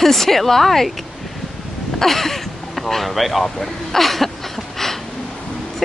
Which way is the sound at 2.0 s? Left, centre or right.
Centre.